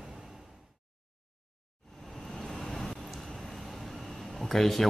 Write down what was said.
Okay, here